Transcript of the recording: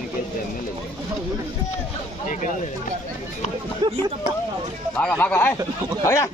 भागा भागा।